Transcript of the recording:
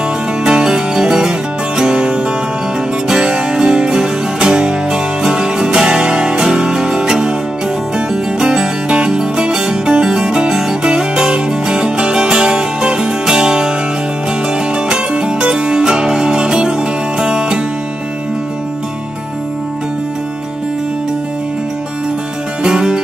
(no speech)